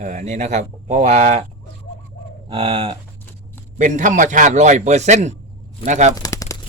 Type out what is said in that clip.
นี่นะครับ เพราะว่า เป็นธรรมชาติ100%นะครับ